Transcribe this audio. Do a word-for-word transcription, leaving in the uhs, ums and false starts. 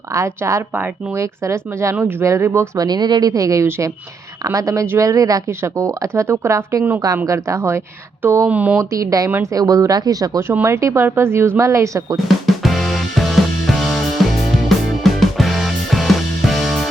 આ ચાર પાર્ટનું એક સરસ મજાનું જ્વેલરી બોક્સ બનીને રેડી થઈ ગયું છે. આમાં તમે જ્વેલરી રાખી શકો અથવા તો ક્રાફ્ટિંગનું કામ કરતા હોય તો મોતી, ડાયમંડ્સ એવું બધું રાખી શકો છો. મલ્ટીપર્પઝ યુઝમાં લઈ શકો છો.